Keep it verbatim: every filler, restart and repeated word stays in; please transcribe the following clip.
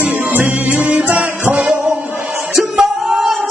Me back home to my.